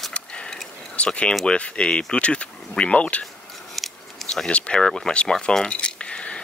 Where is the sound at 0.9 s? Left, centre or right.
Left.